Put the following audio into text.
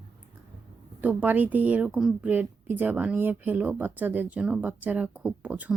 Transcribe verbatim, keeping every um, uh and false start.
তো বাড়িতেই এরকম ব্রেড পিৎজা বানিয়ে ফেলো বাচ্চাদের জন্য, বাচ্চারা খুব পছন্দ।